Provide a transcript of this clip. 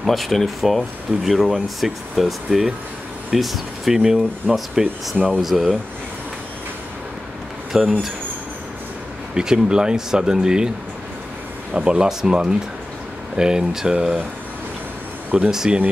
March 24th, 2016, Thursday, this female not spayed schnauzer became blind suddenly about last month and couldn't see any.